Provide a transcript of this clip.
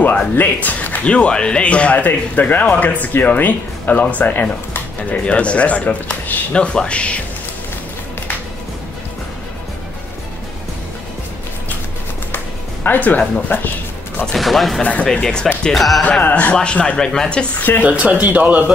Are late. You are late. So I take the Grand Walker Tsukiyomi alongside Eno. And then the others rest go to trash. No flush. I too have no flash. I'll take a life and activate the expected Flash Knight Ragmantis. Okay. The $20.